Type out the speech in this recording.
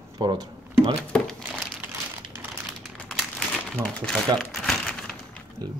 por otro, ¿vale? Vamos a sacar el